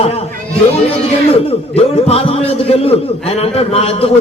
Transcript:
దేవుని యొద్దకు వెళ్ళు, దేవుని పాదముల యొద్దకు వెళ్ళు. ఆయన అంటాడు, నా యొద్దకు.